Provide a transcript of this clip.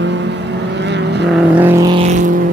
(no speech)